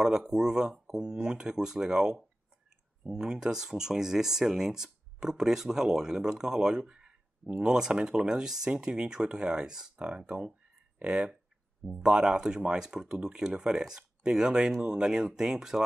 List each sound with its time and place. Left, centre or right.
0.0 s speech: centre